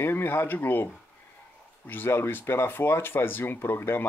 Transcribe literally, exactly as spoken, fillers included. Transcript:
M Rádio Globo. O José Luiz Penaforte fazia um programa